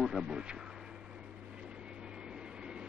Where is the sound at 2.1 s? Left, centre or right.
Centre.